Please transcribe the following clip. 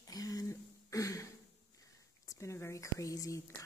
And it's been a very crazy